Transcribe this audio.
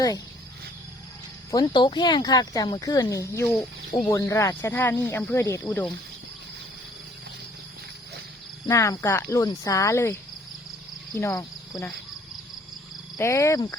ย ฝนตกแฮงคักจ้ะเมื่อคืนนี่ อยู่อุบลราชธานี อำเภอเดชอุดม น้ำกะล้นสาเลย พี่น้อง พุ้นนะ เต็ม